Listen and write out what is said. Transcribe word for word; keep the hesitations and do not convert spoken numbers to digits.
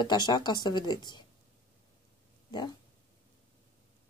Așa, ca să vedeți. Da?